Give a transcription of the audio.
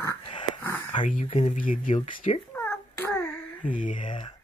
Are you going to be a jokester? Yeah.